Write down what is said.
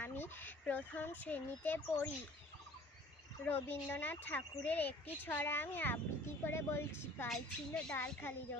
আমি প্রথম শ্রেণীতে পড়ি। রবীন্দ্রনাথ ঠাকুরের একটি ছড়া আমি আবৃত্তি করে বলছি। কাল ছিল দ্বার খালি।